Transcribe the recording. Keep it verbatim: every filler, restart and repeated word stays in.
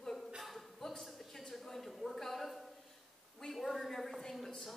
The books that the kids are going to work out of. We ordered everything, but some.